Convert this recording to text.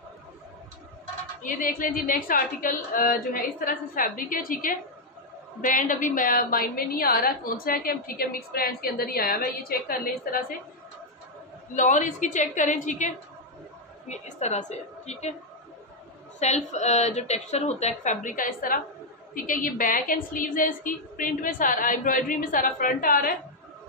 ये देख लें जी, नेक्स्ट आर्टिकल जो है इस तरह से फैब्रिक है, ठीक है। ब्रांड अभी माइंड में नहीं आ रहा कौन सा है कि, ठीक है, मिक्स ब्रांड्स के अंदर ही आया हुआ है। ये चेक कर लें इस तरह से, लॉन इसकी चेक करें, ठीक है, ये इस तरह से, ठीक है। सेल्फ जो टेक्सचर होता है फैब्रिक का इस तरह, ठीक है। ये back and sleeves है इसकी, प्रिंट में सारा, एम्ब्रॉयडरी में सारा फ्रंट आ रहा है।